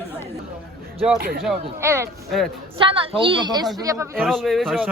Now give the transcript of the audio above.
Cevap ver, cevap ver. Evet. Evet. Sen iyi espri yapabilirsin. Erol Bey ve cevap.